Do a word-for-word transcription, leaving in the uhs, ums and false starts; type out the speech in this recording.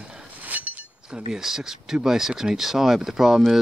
It's gonna be a six, two by six on each side, but the problem is